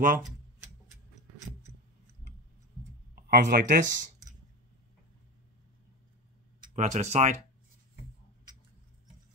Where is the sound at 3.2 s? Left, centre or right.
Right.